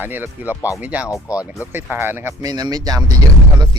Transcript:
เนี่ยเราคือเราเป่าเม็ดยางออกก่อนแล้วค่อยทานะครับไม่นั้นเม็ดยางมันจะเยอะนะครับแล้วสี